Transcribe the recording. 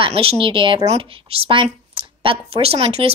Wishing you day everyone. Just fine. Back first time on Twitter.